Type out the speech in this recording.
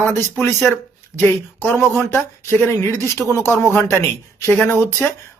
বাংলাদেশ পুলিশের যেই কর্মঘণ্টা, সেখানে নির্দিষ্ট কোনো কর্মঘণ্টা নেই। সেখানে হচ্ছে